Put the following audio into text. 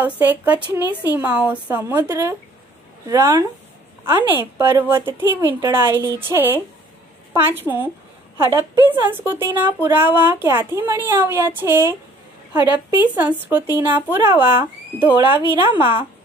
આવશે કચ્છની સીમાઓ સમુદ્ર, રણ અને પર્વતથી વીંટળાયેલી છે. પાંચમું, હડપ્પી સંસ્કૃતિના પુરાવા ક્યાંથી મળી આવ્યા છે? હડપ્પી સંસ્કૃતિના પુરાવા ધોળાવીરામાં.